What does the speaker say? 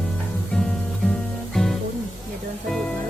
คุณอย่าเดินสะดุดนะ